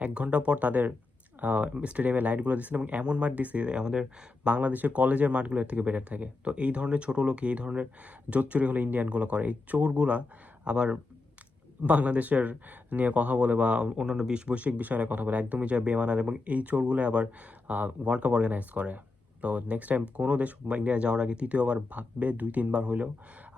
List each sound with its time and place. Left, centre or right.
0.0 s speech: right